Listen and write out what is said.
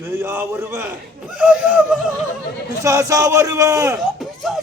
பேயா வருவேன், பிசாசா வருவேன்.